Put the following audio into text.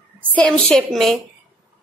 Same shape में।